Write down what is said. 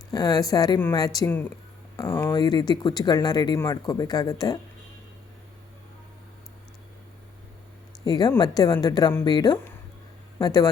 Sari matching ಈ ರೀತಿ ಕುಚ್ಚುಗಳನ್ನ ready ಮಾಡ್ಕೋಬೇಕಾಗತ್ತೆ. ಈಗ ಮತ್ತೆ ಒಂದು ಡ್ರಮ್ ಬೀಡು ಮತ್ತು.